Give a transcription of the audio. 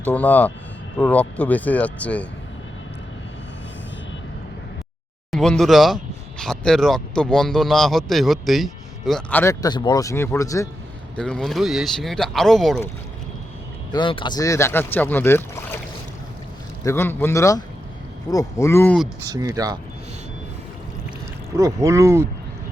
যন্ত্রণা, পুরো রক্ত বেঁচে যাচ্ছে। বন্ধুরা, হাতের রক্ত বন্ধ না হতেই হতেই দেখুন আরেকটা বড় শিঙি পড়েছে। দেখুন বন্ধু, এই শিঙিটা আরও বড়। দেখুন আমি কাছে যেয়ে দেখাচ্ছি আপনাদের। দেখুন বন্ধুরা, পুরো হলুদ শিঙিটা, পুরো হলুদ।